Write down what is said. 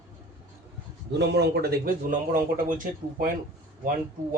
2 নম্বর অঙ্কটা দেখবে। 2 নম্বর অঙ্কটা বলছে 2.121।